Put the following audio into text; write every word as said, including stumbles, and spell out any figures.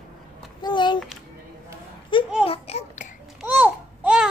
Bangun.